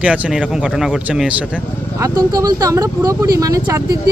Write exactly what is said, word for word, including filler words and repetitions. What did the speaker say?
কে আছেন, এরকম ঘটনা ঘটছে মেয়ের সাথে? আতঙ্ক বলতে আমরা পুরোপুরি মানে চারদিক দিয়ে।